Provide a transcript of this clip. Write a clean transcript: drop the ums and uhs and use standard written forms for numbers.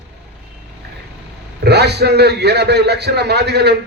రాష్ట్రంలో 80 లక్షల మాదిగలు.